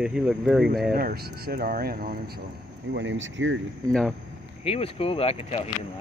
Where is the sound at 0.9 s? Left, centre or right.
Right.